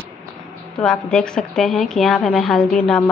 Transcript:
तो आप देख सकते हैं कि यहाँ पे मैं हल्दी, नमक।